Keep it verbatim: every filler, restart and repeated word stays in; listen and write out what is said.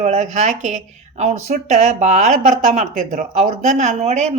ಒಳಗೆ ಹಾಕಿ ಅವ್ನ ಸುಟ್ಟು ಭಾಳ ಭರ್ತಾ ಮಾಡ್ತಿದ್ದರು. ಅವ್ರ್ದು ನಾನು ನೋಡೇ.